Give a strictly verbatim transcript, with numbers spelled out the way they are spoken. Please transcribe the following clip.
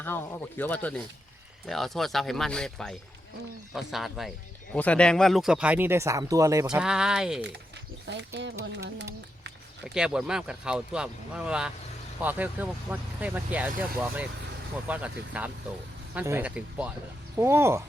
เฮาเอาบักเขียวมาตัวนี้แล้วเอาโทรศัพท์ให้มันไม่ได้ไป อืม ก็ซาดไว้ โอ้แสดงว่าลูกสะใภ้นี่ได้สามตัวเลยป่ะครับ ใช่ ที่ไปแก้บนวันนั้น ไปแก้บนมากกับเขาตัวมันว่าพ่อเคยเคยมาเคยมาแก้เที่ยวบอกเลยหมดก้อนกับถึงสามตัวมันไปกับถึงปอดแล้ว โอ้